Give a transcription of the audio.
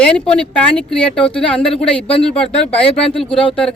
లేనిపోని panic create అవుతుంది, అందరూ కూడా ఇబ్బందులు పడతారు, భయభ్రాంతులు గురవుతారు.